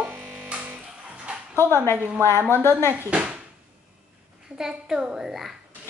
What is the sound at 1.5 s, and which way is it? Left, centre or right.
Speech, left.